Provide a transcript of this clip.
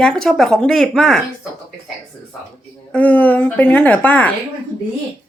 ยายก็ชอบแบบของดิบมาก นี่สมกับเป็นแสงกระสือสองจริงๆเลย เออ เป็นงั้นเหรอป้า เจ๊ก็เป็นคนดี